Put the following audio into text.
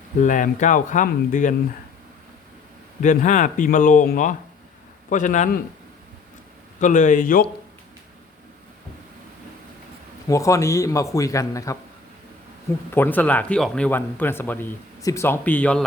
แรม9ค่ำเดือน 5 ปีมะโรงเนาะ เพราะฉะนั้น ก็เลยยก หัวข้อนี้มาคุยกันนะครับ ผลสลากที่ออกในวันพฤหัสบดี 12 ปีย้อนหลัง